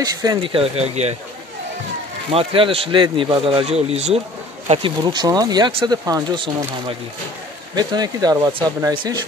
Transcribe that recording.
Фенди кардагиай. Материалаш летний ба дараҷаи олии зур, хати бурукшонан 150 сомон ҳамагӣ. Метавонед ки дар WhatsApp бинависед.